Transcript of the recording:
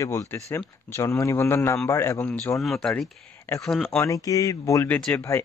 বলতেছে জন্ম নিবন্ধন নাম্বার এবং জন্ম তারিখ। এখন অনেকেই বলবে যে ভাই,